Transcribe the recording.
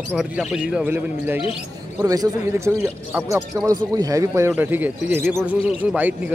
हर चीज़ आपको चीज़ अवेलेबल मिल जाएगी। और वैसे तो ये देख सकते हो आपके पास दोस्तों कोई हैवी पैरोट है, ठीक है, तो ये हैवी पैरोट उसको बाइट नहीं।